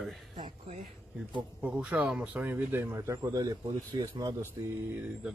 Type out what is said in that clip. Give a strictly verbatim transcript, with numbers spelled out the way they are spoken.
Tako je. I pokušavamo s ovim videima i tako dalje podići svijest mladosti i da.